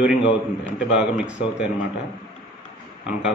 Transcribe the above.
Curing అవుతుంది, అంటే బాగా మిక్స్ అవుతాయి అన్నమాట. మనం.